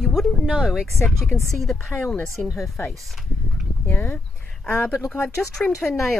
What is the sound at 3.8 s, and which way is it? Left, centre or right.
Speech, left.